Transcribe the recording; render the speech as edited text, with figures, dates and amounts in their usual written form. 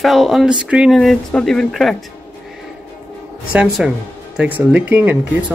Fell on the screen and it's not even cracked. Samsung takes a licking and keeps